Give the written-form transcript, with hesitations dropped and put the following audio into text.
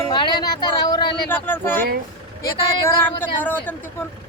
भाड्याने आता राहू राहिले. टाकलं साहेब. हे काय घर आमच्या घर होतं तिकून.